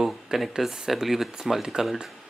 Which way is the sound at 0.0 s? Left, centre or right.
Centre.